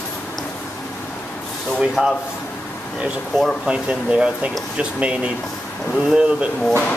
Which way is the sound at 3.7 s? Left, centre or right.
Centre.